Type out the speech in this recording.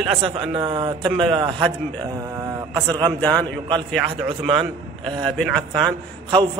للأسف أن تم هدم قصر غمدان يقال في عهد عثمان بن عفان خوفا.